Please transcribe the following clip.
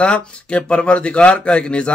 कि परवरदिगार का एक निज़ाम।